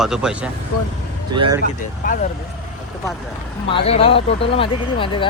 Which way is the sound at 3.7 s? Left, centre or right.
Left.